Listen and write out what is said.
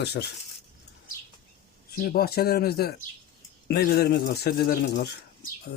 Arkadaşlar. Şimdi bahçelerimizde meyvelerimiz var, sebzelerimiz var.